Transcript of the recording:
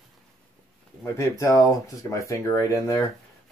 My paper towel, just get my finger right in there.